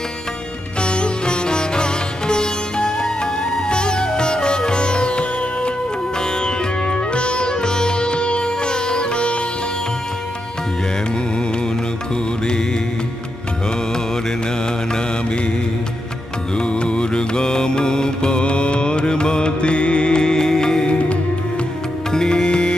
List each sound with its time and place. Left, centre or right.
0.8 s music: left
6.4 s sitar: left
16.5 s mantra: left
22.1 s music: centre